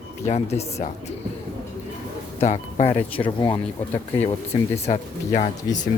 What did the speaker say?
50. Так, перець червоний, отакий от 75, 80.